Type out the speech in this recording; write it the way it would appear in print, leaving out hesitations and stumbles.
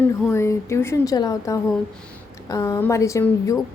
હોય, ટ્યુશન ચલાવતા હો, મારી જેમ યોગ.